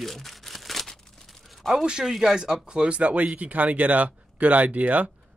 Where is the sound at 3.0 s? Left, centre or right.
Right.